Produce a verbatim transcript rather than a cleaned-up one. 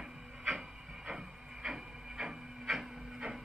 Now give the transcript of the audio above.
(no speech)